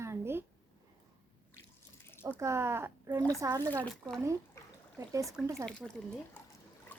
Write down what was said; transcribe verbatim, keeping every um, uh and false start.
అండి. ఒక రెండు సార్లు కడుక్కొని పెట్టేసుకుంటే సరిపోతుంది.